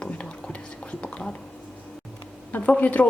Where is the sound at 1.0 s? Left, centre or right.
Left.